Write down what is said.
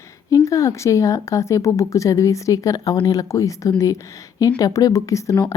ఇంకా అక్షయ కాసేపు బుక్ చదివి శ్రీకర్ అవనీలకు ఇస్తుంది. ఏంటి అప్పుడే బుక్ ఇస్తున్నావు?